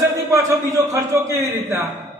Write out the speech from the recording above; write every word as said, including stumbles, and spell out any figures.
પાછો બીજો ખર્ચો કેવી રીતના?